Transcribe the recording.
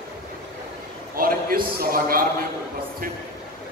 और इस सभागार में उपस्थित।